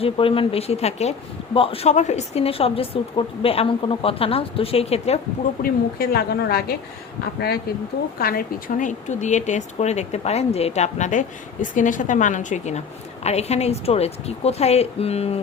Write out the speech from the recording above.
পরিমাণ বেশি থাকে, সবার স্কিনে সব যে স্যুট করবে এমন কোনো কথা না। তো সেই ক্ষেত্রে পুরোপুরি মুখে লাগানোর আগে আপনারা কিন্তু কানের পিছনে একটু দিয়ে টেস্ট করে দেখতে পারেন যে এটা আপনাদের স্কিনের সাথে মানানসই কিনা। আর এখানে স্টোরেজ কি কোথায়।